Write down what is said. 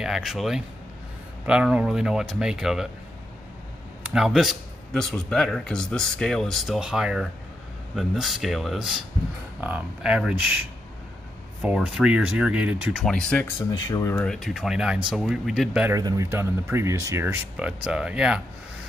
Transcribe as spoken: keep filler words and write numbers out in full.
Actually, but I don't really know what to make of it. Now this, this was better because this scale is still higher than this scale is. Um, average for three years irrigated, two twenty-six, and this year we were at two twenty-nine. So we, we did better than we've done in the previous years. But uh, yeah.